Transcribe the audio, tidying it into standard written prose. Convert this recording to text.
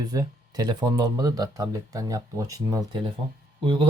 Telefonda olmadı da tabletten yaptım, o Çin malı telefon. Uygulama.